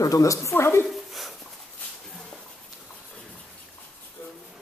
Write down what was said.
Never done this before, have you?